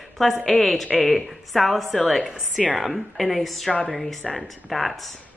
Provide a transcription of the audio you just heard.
Plus AHA salicylic serum in a strawberry scent that